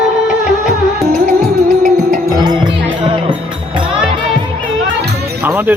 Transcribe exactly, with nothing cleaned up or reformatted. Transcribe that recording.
আমাদের।